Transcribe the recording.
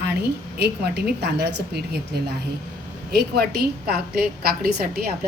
आणि 1 वाटी मी तांदळाचं पीठ घेतलेलं आहे. 1 वाटी काकडीसाठी आपल्याला.